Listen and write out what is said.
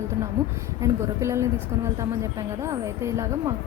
వెళ్తున్నాము. అండ్ గొర్రె పిల్లల్ని తీసుకొని వెళ్తామని చెప్పాం కదా, అవి అయితే ఇలాగ మా.